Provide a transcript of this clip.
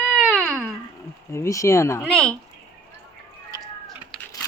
বেশি না। নে।